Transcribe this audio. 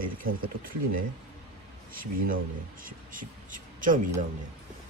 이렇게 하니까 또 틀리네. 12 나오네요. 10, 10, 10.2 나오네요.